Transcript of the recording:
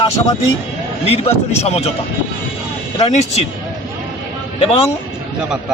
আশাবাদী নির্বাচনী সমঝোতা, এটা নিশ্চিত। এবং